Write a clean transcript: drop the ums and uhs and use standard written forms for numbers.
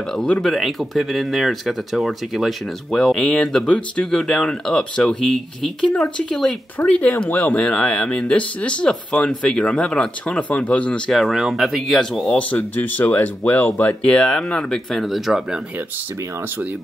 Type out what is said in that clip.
A little bit of ankle pivot in there. It's got the toe articulation as well, and the boots do go down and up, so he can articulate pretty damn well, man. I mean, this is a fun figure. I'm having a ton of fun posing this guy around. I think you guys will also do so as well, but yeah, I'm not a big fan of the drop-down hips, to be honest with you.